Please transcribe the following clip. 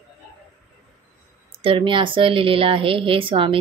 तर मी असं लिहिलेलं आहे, हे स्वामी.